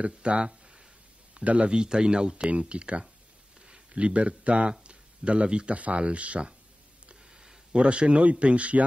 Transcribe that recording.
Libertà dalla vita inautentica, libertà dalla vita falsa. Ora, se noi pensiamo